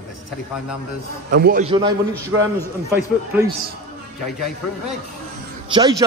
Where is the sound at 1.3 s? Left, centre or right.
Right; by 2.5 s centre.